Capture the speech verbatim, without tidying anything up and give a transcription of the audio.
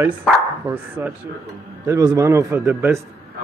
For such. That was one of the best.